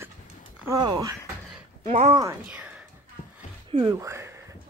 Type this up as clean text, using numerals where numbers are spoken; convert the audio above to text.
Oh my. Ooh.